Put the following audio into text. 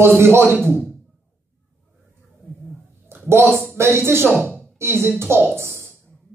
Must be audible. But meditation is in thoughts.